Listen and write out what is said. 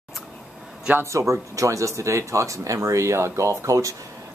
John Soberg joins us today to talk some Emory golf. Coach,